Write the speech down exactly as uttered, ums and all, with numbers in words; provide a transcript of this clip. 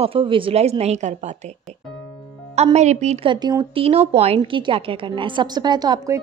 Offer visualise नहीं कर पाते। अब मैं रिपीट करती हूँ तीनों पॉइंट की क्या क्या करना है। सबसे पहले तो आपको एक।